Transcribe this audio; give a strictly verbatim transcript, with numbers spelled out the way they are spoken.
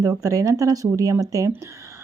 ಹೋಗ್ತಾರೆ. ನಂತರ ಸೂರ್ಯ ಮತ್ತು.